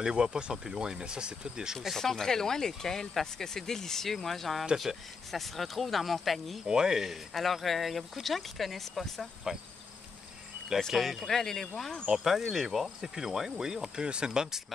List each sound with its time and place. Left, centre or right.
0.0 s speech: centre
2.0 s speech: centre
6.6 s speech: centre
7.1 s speech: centre
10.9 s speech: centre
11.2 s speech: centre
12.2 s speech: centre